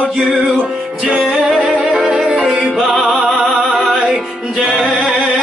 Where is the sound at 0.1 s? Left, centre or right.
Centre.